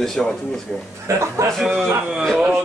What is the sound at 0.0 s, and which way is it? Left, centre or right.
Speech, centre.